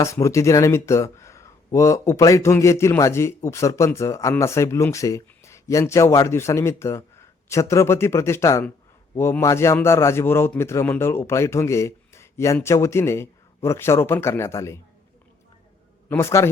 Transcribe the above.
स्मृतिदिनानिमित्त व उपळाई ठोंगे येथील माजी उपसरपंच अण्णासाहेब लुंगसे यांच्या वाढदिवसानिमित्त छत्रपती प्रतिष्ठान व माजी आमदार राजेभाऊ राऊत मित्रमंडळ उपळाई ठोंगे यांच्या वतीने वृक्षारोपण करण्यात आले. नमस्कार.